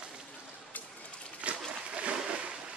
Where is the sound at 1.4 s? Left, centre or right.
Right.